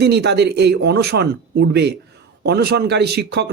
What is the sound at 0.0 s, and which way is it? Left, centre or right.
A man's voice, right.